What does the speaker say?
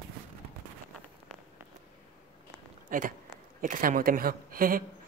Ahí está. Esta estamos mejor.